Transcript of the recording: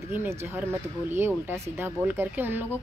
में जहर मत घोलिए, उल्टा सीधा बोल करके उन लोगों।